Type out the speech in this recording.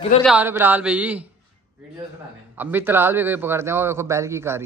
किधर जा रहे हो बिलाल भाई? वीडियोस बनाने। अभी तलाल भी कोई पकड़ते हैं, वो देखो बैल की कारी।